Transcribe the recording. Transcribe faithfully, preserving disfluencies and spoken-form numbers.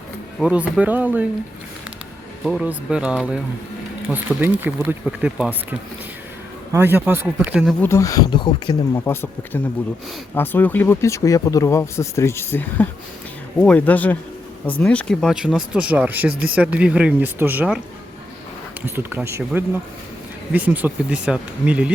Порозбирали, порозбирали. Господинки будуть пекти паски. А я паску пекти не буду, духовки нема, пасок пекти не буду. А свою хлібопічку я подарував сестричці. Ой, даже знижки бачу на стожар. шістдесят дві гривні стожар. Ось тут краще видно. вісімсот п'ятдесят мілілітрів.